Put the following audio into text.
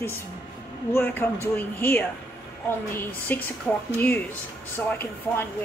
This work I'm doing here on the 6 o'clock news so I can find where.